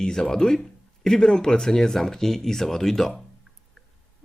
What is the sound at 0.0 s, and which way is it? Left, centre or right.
Speech, centre.